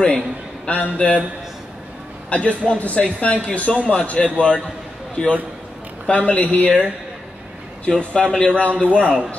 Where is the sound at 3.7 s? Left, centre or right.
Centre.